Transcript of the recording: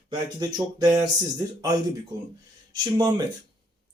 Belki de çok değersizdir, ayrı bir konu. Şimdi Muhammed.